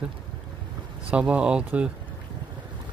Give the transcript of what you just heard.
Sabah 6.